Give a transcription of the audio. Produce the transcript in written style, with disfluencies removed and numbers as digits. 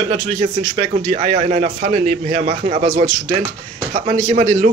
Könnt natürlich jetzt den Speck und die Eier in einer Pfanne nebenher machen, aber so als Student hat man nicht immer den Luxus.